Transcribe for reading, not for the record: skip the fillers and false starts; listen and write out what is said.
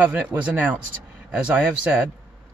Covenant was announced, as I have said.